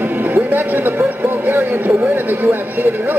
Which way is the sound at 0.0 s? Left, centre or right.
Right.